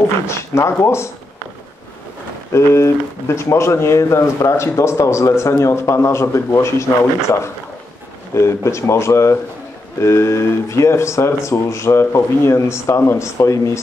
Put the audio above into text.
Mówić na głos. Być może nie jeden z braci dostał zlecenie od Pana, żeby głosić na ulicach. Być może wie w sercu, że powinien stanąć w swojej